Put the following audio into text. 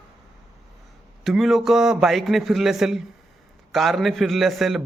तुम्ही लोक बाईकने फिरले असेल, कारने फिरले असेल.